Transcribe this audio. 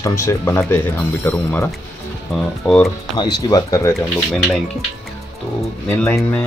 से बनाते हैं हम मीटर रूम हमारा। और हाँ, इसकी बात कर रहे थे हम लोग मेन लाइन की। तो मेन लाइन में।